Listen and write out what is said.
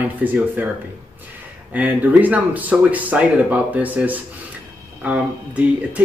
Physiotherapy. And the reason I'm so excited about this is it